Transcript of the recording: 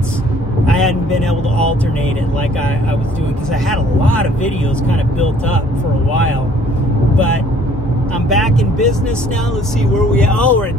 I hadn't been able to alternate it like I was doing because I had a lot of videos kind of built up for a while. But I'm back in business now. Let's see where we are. Oh, we're at